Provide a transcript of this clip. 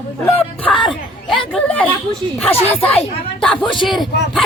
লুটফার এগুলোর ফাঁসি চাই, তাপসীর।